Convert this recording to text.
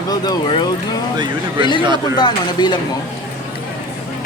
The world, no? The universe, Ilan yung rather. napunta, ano, nabilang mo?